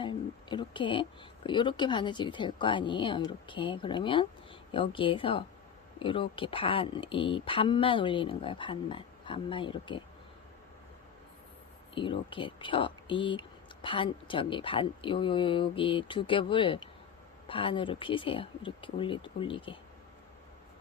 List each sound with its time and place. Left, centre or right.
0.0 s a sound: centre
1.5 s speech: centre
11.9 s speech: centre